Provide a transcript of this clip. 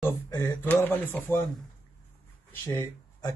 טוב, תודה רבה לספואן.